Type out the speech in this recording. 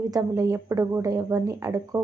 జీవితంలో ఎప్పుడు కూడా ఎవరిని అడుక్కో.